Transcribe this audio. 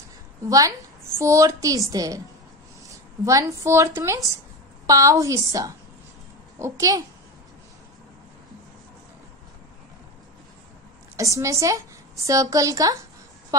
1/4 is there. 1/4 means पाव हिस्सा. Okay, इसमें से सर्कल का।